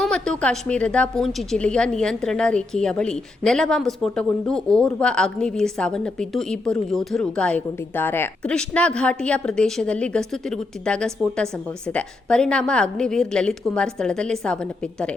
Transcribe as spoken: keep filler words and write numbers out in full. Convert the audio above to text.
ಮತ್ತು ಕಾಶ್ಮೀರದ ಪೂಂಚ್ ಜಿಲ್ಲೆಯ ನಿಯಂತ್ರಣ ರೇಖೆಯ ಬಳಿ ನೆಲಬಾಂಬ್ ಸ್ಫೋಟಗೊಂಡು ಓರ್ವ ಅಗ್ನಿವೀರ್ ಸಾವನ್ನಪ್ಪಿದ್ದು, ಇಬ್ಬರು ಯೋಧರು ಗಾಯಗೊಂಡಿದ್ದಾರೆ. ಕೃಷ್ಣಾ ಘಾಟಿಯ ಪ್ರದೇಶದಲ್ಲಿ ಗಸ್ತು ತಿರುಗುತ್ತಿದ್ದಾಗ ಸ್ಫೋಟ ಸಂಭವಿಸಿದೆ. ಪರಿಣಾಮ ಅಗ್ನಿವೀರ್ ಲಲಿತ್ ಕುಮಾರ್ ಸ್ಥಳದಲ್ಲೇ ಸಾವನ್ನಪ್ಪಿದ್ದಾರೆ.